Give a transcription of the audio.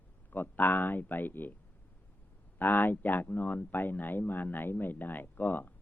ก็ตายไปอีก ตายจากนอนไปไหนมาไหนไม่ได้ก็